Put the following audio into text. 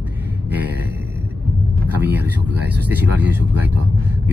カビによる食害、そしてシロアリの食害と。